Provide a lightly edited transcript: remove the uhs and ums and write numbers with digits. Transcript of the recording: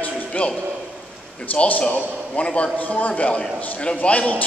Was built. It's also one of our core values and a vital